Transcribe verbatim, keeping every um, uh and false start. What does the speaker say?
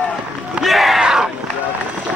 Yeah!